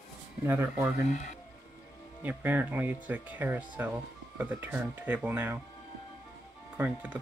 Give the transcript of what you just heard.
Another organ. Apparently it's a carousel for the turntable now, according to the